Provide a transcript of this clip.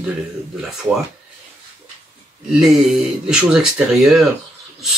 De la foi. Les choses extérieures.